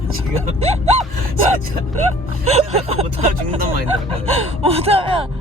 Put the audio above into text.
지금 진짜 내가 못하면 죽는단 마인드인 거야. 못하면.